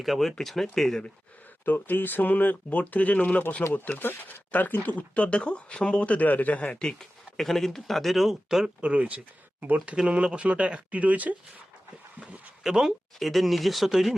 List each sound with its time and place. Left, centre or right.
0.0 s speech: centre
1.6 s speech: left
2.7 s speech: left
4.0 s speech: left
6.7 s speech: centre
7.3 s speech: centre
8.4 s speech: centre
8.8 s speech: right
10.2 s speech: right
12.6 s speech: centre
13.1 s speech: centre